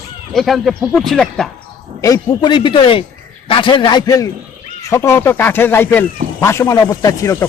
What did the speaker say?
এখানে যে পুকুর ছিল একটা, এই পুকুরের ভিতরে কাঠের রাইফেল, শত শত কাঠের রাইফেল ভাসমান অবস্থায় ছিল।